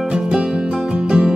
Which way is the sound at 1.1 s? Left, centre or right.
Centre.